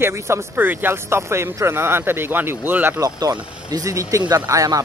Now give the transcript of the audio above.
Carry some spiritual stuff for him Trinidad and Tobago and the world that locked on. This is the thing that I am.